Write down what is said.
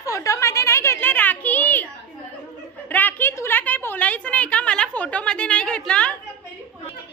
Photo मध्ये नाही घेतले. राखी, राखी, तुला काही बोलायचं नाही का? मला फोटो मध्ये नाही घेतलं.